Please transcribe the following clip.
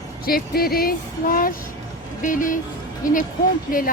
Cepleri var. Beli yine komple.